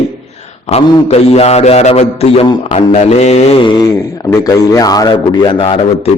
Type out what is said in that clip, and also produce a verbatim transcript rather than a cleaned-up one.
அம் கையாடு அரவத்து M அண்ணலே, அப்படியே கையிலே ஆடக்கூடிய அந்த அரவத்தை.